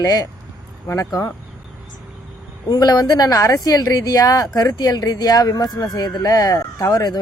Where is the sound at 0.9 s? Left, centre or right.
Left.